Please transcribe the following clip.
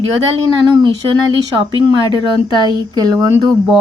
ವಿಡಿಯೋದಲ್ಲಿ ನಾನು ಮೀಶೋನಲ್ಲಿ ಶಾಪಿಂಗ್ ಮಾಡಿರೋಂಥ ಈ ಕೆಲವೊಂದು.